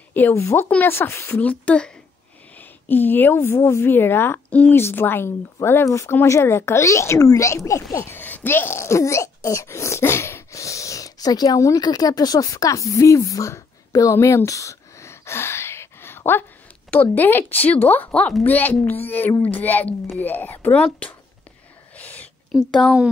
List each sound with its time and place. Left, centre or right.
0.3 s a child's voice: left
0.7 s a woman's voice: left
1.4 s a woman's voice: centre; by 8.1 s left
8.1 s speech: left
14.2 s a sound: left
16.9 s a woman's voice: left
21.9 s a sound: left
22.5 s speech: centre